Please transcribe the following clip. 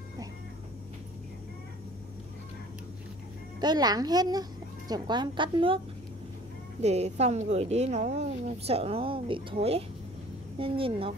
Đây. Cây láng hết nhá, chẳng qua em cắt nước để phòng gửi đi nó sợ nó bị thối ấy. Nên nhìn nó.